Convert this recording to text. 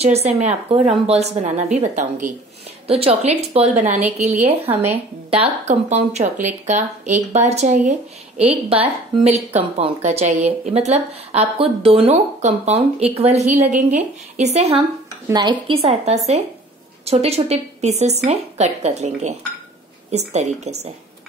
से मैं आपको रम बॉल्स बनाना भी बताऊंगी। तो चॉकलेट बॉल बनाने के लिए हमें dark compound chocolate का एक बार चाहिए, एक बार मिल्क कंपाउंड का चाहिए। मतलब आपको दोनों कंपाउंड इक्वल ही लगेंगे। इसे हम नाइफ की सहायता से छोटे छोटे पीसेस में कट कर लेंगे इस तरीके से।